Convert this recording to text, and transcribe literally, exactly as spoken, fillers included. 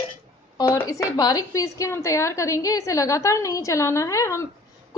और इसे बारीक पीस के हम तैयार करेंगे। इसे लगातार नहीं चलाना है, हम।